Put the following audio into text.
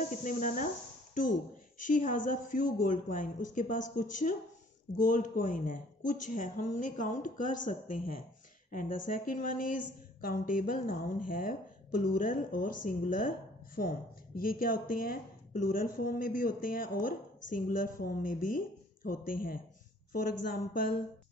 कितने बनाना? 2। She has a few gold coin, उसके पास कुछ गोल्ड कॉइन है, कुछ है, हमने काउंट कर सकते हैं। And the second one is countable noun have plural और सिंगुलर फॉर्म। ये क्या होते हैं? प्लूरल फॉर्म में भी होते हैं और सिंगुलर फॉर्म में भी होते हैं। For example,